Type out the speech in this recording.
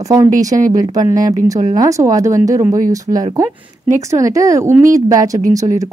Foundation build பண்ணேன் அப்படின்னு சொல்லலாம். ஸோ அது வந்து ரொம்ப யூஸ்ஃபுல்லாக இருக்கும். நெக்ஸ்ட் வந்துட்டு உமீத் பேட்ச் அப்படின்னு சொல்லியிருக்கும்.